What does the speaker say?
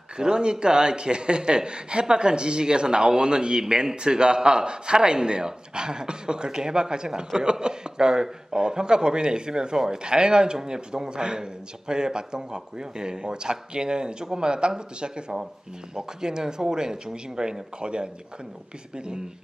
그러니까 이렇게 해박한 지식에서 나오는 이 멘트가 살아있네요. 그렇게 해박하진 않고요. 그러니까 평가법인에 있으면서 다양한 종류의 부동산을 접해봤던 것 같고요. 예. 작게는 조그마한 땅부터 시작해서 뭐 크게는 서울의 중심가에 있는 거대한 이제 큰 오피스 빌딩.